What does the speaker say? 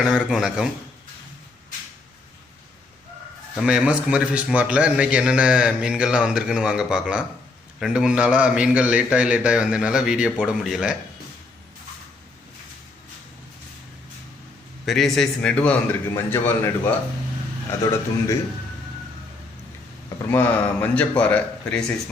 அனைவருக்கும் வணக்கம். நம்ம எம்எஸ் குமரி ஃபிஷ் மார்ட்டில் இன்றைக்கி என்னென்ன மீன்கள்லாம் வந்திருக்குன்னு வாங்க பார்க்கலாம். 2-3 நாளாக மீன்கள் லேட்டாகி வந்ததுனால வீடியோ போட முடியலை. பெரிய சைஸ் நெடுவா வந்திருக்கு, மஞ்சவால் நெடுவா, அதோட துண்டு. அப்புறமா மஞ்சப்பாறை, பெரிய சைஸ்.